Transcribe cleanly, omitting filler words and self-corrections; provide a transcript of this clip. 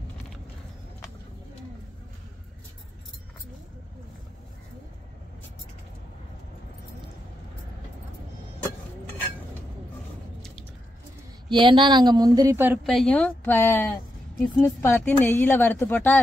ஏன்னா நாங்கள் முந்திரி பருப்பையும் கிஸ்மிஸ் பழத்தையும் நெய்யில் வறுத்து போட்டால்.